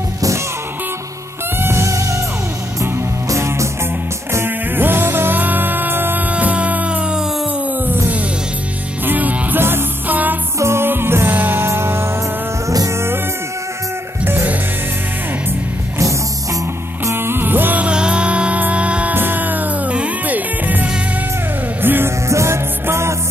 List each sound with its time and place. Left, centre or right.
1.6 s music: right
4.5 s music: right
6.3 s music: right
9.0 s music: right
9.6 s music: right
10.6 s music: right
11.6 s music: right
12.6 s music: right
14.2 s music: right
17.0 s music: right
17.8 s music: centre
19.1 s music: right
22.3 s music: right